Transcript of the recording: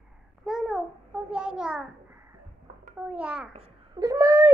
No. Oh yeah. Oh yeah. That's mine.